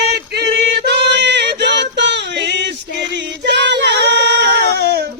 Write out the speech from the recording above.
হৃদয়ে যত ইশকেরি জ্বালা।